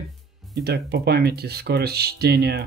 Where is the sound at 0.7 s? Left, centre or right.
Right.